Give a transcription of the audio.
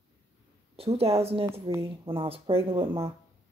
2003, when I was pregnant with my